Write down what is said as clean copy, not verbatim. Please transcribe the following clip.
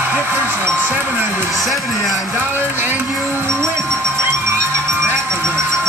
Difference of $779 and you win. That was a